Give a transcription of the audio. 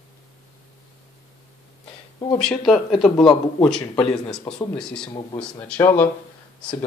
Ну, вообще-то, это была бы очень полезная способность, если мы бы сначала собирали.